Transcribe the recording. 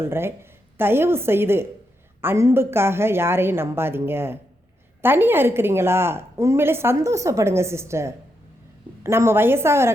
சொல்கிறேன், தயவு செய்து அன்புக்காக யாரையும் நம்பாதீங்க. தனியாக இருக்கிறீங்களா, உண்மையிலே சந்தோஷப்படுங்க சிஸ்டர். நம்ம வயசாகிற.